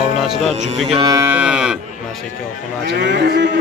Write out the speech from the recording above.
Obunachilar jupiga mana shu ikki xunajinimiz.